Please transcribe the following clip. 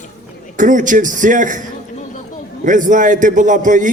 Круче всіх, ви знаєте, була по.